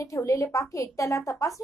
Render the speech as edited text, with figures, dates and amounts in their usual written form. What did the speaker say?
ठेवलेले पाकिट त्याला तपासणी.